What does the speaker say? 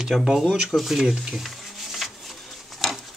Оболочка клетки.